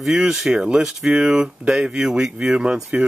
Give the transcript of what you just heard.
Views here: list view, day view, week view, month view.